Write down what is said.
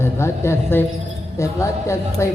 770 770.